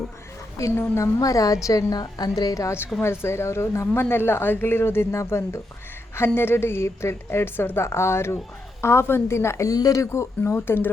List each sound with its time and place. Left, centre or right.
0.8 s a woman's voice: left
3.0 s a woman's voice: left